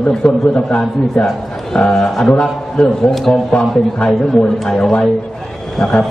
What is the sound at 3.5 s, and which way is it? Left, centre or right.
A man's voice, centre.